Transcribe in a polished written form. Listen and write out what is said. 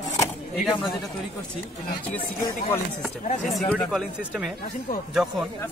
এটা আমরা যেটা তৈরি করছি এটা হচ্ছে security calling system. এই সিকিউরিটি কলিং সিস্টেমে যখন